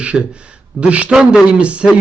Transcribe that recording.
Dıştan değmişse.